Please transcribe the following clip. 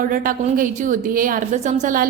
Powder टाकून घ्यायची होती. अर्धा चमचा लाल.